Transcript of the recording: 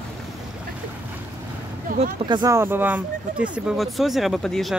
Вот показала бы вам, вот если бы вот с озера бы подъезжали.